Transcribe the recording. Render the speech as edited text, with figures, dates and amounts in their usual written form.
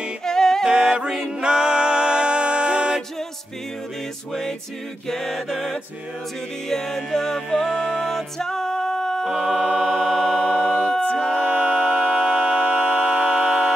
Every night. Can we just feel this way together till the end of all time? All time.